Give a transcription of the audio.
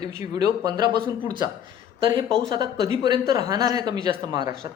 दिवशी व्हिडिओ 15पासून पुढचा. तर हे पाऊस आता कधीपर्यंत राहणार आहे कमी जास्त महाराष्ट्रात?